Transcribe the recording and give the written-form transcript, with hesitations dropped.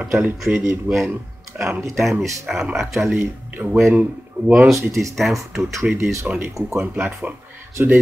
Actually trade it when the time is actually when once it is time to trade this on the KuCoin platform. So there